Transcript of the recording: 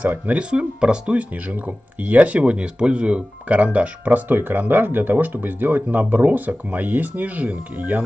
Нарисуем простую снежинку. Я сегодня использую карандаш. Простой карандаш для того, чтобы сделать набросок моей снежинки. Я